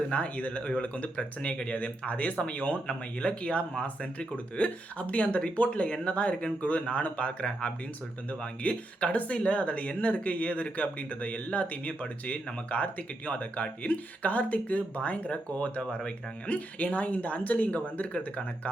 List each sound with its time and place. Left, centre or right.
0.1 s speech: left